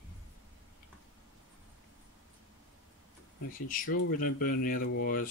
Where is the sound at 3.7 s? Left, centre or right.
Left.